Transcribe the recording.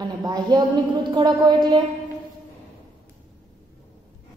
અને બાહ્ય અગ્નિકૃત ખડકો એટલે?